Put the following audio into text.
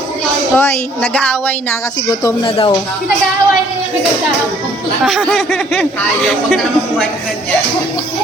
Hoy, nag-aaway na kasi gutom na daw. Pinag-aaway na niya kagandahan ko. Ayaw, wag na naman buhay ko ganyan.